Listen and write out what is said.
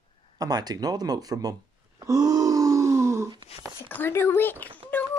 I might ignore the moat from Mum. It's gonna ignore.